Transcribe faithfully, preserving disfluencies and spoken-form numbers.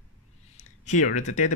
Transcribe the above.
Here, the data.